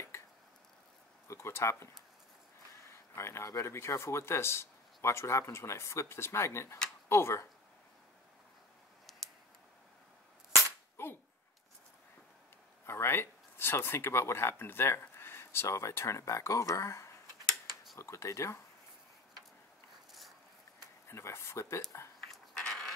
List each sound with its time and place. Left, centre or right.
1.2 s speech: left
3.2 s speech: left
12.8 s speech: left
20.1 s a sound: centre
21.1 s speech: left
22.3 s a sound: centre